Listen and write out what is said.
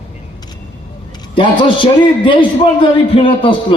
त्याचं शरीर देशभर जरी फिरत असलं.